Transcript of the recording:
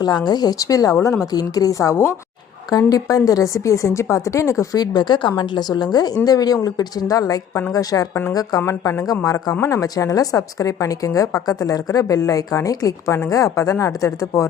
HP லெவலும் நமக்கு increase ஆகும். கண்டிப்பாக இந்த ரெசிபியை செஞ்சு பார்த்துட்டு எனக்கு ஃபீட்பேக்கை கமெண்ட்டில் சொல்லுங்கள். இந்த வீடியோ உங்களுக்கு பிடிச்சிருந்தால் லைக் பண்ணுங்கள், ஷேர் பண்ணுங்கள், கமெண்ட் பண்ணுங்கள். மறக்காமல் நம்ம சேனலை சப்ஸ்கிரைப் பண்ணிக்கோங்க. பக்கத்தில் இருக்கிற பெல் ஐக்கானே கிளிக் பண்ணுங்கள். அப்போ தான் நான் அடுத்தடுத்து போகிற.